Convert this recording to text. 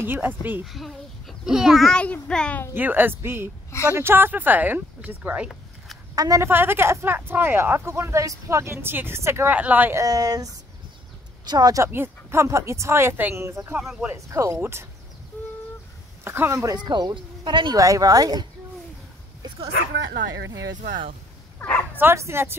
USB. USB. USB. So I can charge my phone, which is great. And then if I ever get a flat tyre, I've got one of those plug into your cigarette lighters, charge up your, pump up your tyre things. I can't remember what it's called. But anyway, right. It's got a cigarette lighter in here as well. So I just think they're